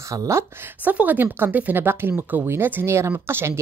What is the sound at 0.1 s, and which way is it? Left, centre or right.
Speech, right.